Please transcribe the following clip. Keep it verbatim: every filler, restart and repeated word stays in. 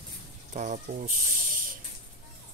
Tapos.